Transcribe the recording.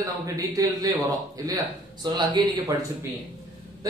நமக்கு டீடைல்லே வரும் இல்லையா? சோ அதனால அங்கேயே நீங்க படிச்சிருப்பீங்க.